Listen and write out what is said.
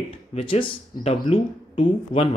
Which is W211.